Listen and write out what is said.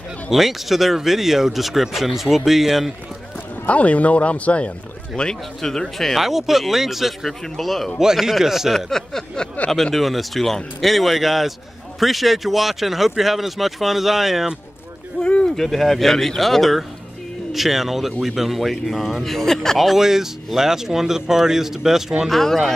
Links to their video descriptions will be in, I don't even know what I'm saying. Links to their channel. I will put links in the description below. What he just said. I've been doing this too long. Anyway, guys, appreciate you watching. Hope you're having as much fun as I am. Woo-hoo. Good to have you. And the other channel that we've been waiting on. Always last one to the party is the best one to arrive.